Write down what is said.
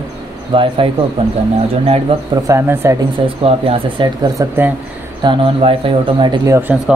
Wifi को open करना है। जो network performance settings है इसको आप यहाँ से सेट कर सकते हैं। Turn on wifi automatically options को।